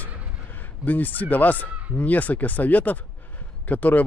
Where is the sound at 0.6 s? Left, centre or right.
Left.